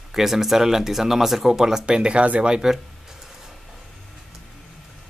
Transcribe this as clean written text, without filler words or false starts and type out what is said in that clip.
Que se me está ralentizando más el juego por las pendejadas de Viper.